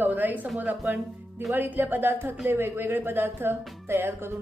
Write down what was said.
गौराईसमोर आपण दिवाळीतल्या पदार्थातले वेगवेगळे पदार्थ तयार करून.